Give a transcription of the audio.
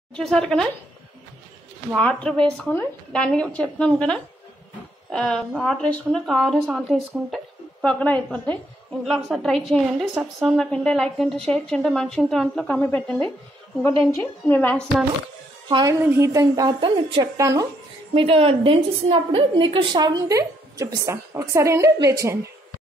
చూసారు కదా, వాటర్ వేసుకొని దాన్ని చెప్తున్నాను కదా, వాటర్ వేసుకుని కారం సాల్ట్ వేసుకుంటే పకోడా అయిపోద్ది. ఇంట్లో ఒకసారి ట్రై చేయండి. సబ్స్క్రైబ్ నాకంటే లైక్ అంటే షేర్ చేయండి, మంచి దాంట్లో కమ్మి పెట్టండి. ఇంకోటి నుంచి మేము వేస్తున్నాను. ఆయిల్ హీట్ అయిన తర్వాత మీకు చెప్తాను. మీకు దించేసినప్పుడు మీకు సౌండ్ చూపిస్తాను. ఒకసారి అండి వెయిట్ చేయండి.